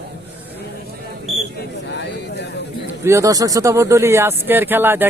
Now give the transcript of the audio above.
প্রিয় দর্শক শ্রোতা মণ্ডলী, আজকের খেলায়।